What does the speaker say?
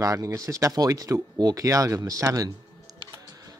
Riding assist effort, he did okay, I'll give him a 7.